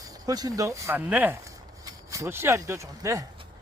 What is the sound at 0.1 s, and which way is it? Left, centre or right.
Speech, centre.